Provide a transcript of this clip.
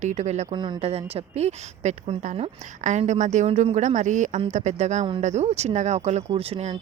ఇటు వెళ్ళకుండా ఉంటుందని చెప్పి పెట్టుకుంటాను. అండ్ మా దేవుని రూమ్ కూడా మరీ అంత పెద్దగా ఉండదు, చిన్నగా ఒకళ్ళు కూర్చునే.